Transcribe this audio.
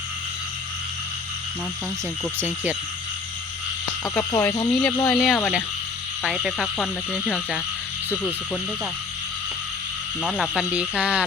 นอนฟังเสียงกบเสียงเขียด เอากับข้าวให้ทองมีเรียบร้อยแล้วบัดเนี่ย ไปพักผ่อนบัดนี้พี่น้องจ๋า สุผู้สุคนเด้อจ้ะ นอนหลับฝันดีค่ะ